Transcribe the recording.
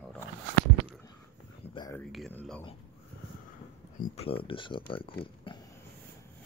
Hold on, my computer battery getting low. Let me plug this up right quick.